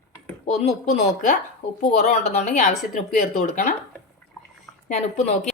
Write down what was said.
ഒന്ന് ഉപ്പ് നോക്കുക. ഉപ്പ് കുറവുണ്ടെന്നുണ്ടെങ്കിൽ ആവശ്യത്തിന് ഉപ്പ് ചേർത്ത് കൊടുക്കണം. ഞാൻ ഉപ്പ് നോക്കി.